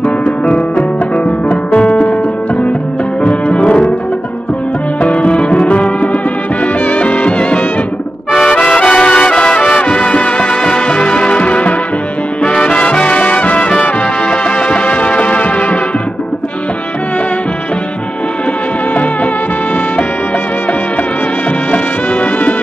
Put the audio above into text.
(no speech)